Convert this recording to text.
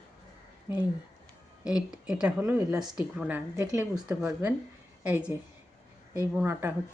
এটা হলো ইলাস্টিক বোনা, দেখলে বুঝতে পারবেন। এই যে এই বোনাটা।